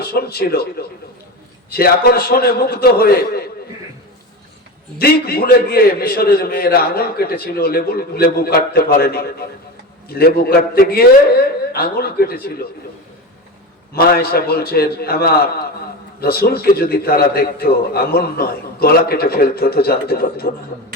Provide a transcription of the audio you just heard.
আকর্ষণ ছিল, সে আকর্ষণে মুগ্ধ হয়ে দিক ভুলে গিয়ে মিশরের মেয়েরা আঙুল কেটেছিল, লেবু লেবু কাটতে পারেনি, লেবু কাটতে গিয়ে আঙুল কেটেছিল। মা এসে বলছেন, আমার রসুলকে যদি তারা দেখতো আঙুল নয় গলা কেটে ফেলতো, তো জানতে পারতো না।